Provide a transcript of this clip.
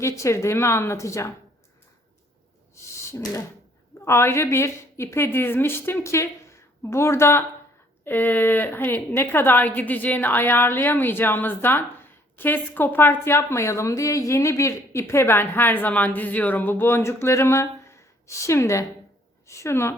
Geçirdiğimi anlatacağım. Şimdi ayrı bir ipe dizmiştim ki burada hani ne kadar gideceğini ayarlayamayacağımızdan kes kopart yapmayalım diye yeni bir ipe ben her zaman diziyorum bu boncuklarımı. Şimdi şunu.